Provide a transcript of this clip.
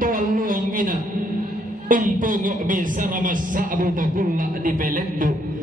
To alloang ina umpongo' bisara massa'bu to kulla' dipelendu'.